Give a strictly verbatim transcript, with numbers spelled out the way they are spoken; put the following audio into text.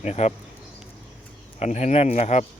นะครับ พันให้แน่นนะครับ